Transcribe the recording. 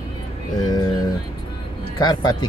Kárpáti.